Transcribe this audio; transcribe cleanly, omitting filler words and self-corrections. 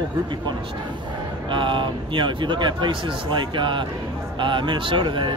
Group be punished. If you look at places like Minnesota that